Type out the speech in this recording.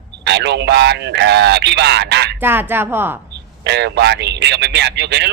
โรงพยาบาลพี่บ้านนะ จ้าจ้าพ่อ เออ บาดนี้เหลื่อมแมบๆ อยู่ ก็เลยล